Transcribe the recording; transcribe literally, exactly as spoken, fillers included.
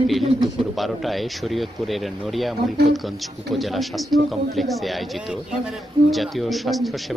April দুপুর বারোটায় শরীয়তপুরের নড়িয়া মুলফৎগঞ্জ উপজেলা স্বাস্থ্য কমপ্লেক্সে আয়োজিত জাতীয় স্বাস্থ্যসেবা।